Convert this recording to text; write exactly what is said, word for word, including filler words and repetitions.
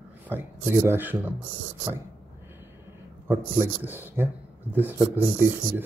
phi, the irrational number phi, or like this. Yeah, this representation just.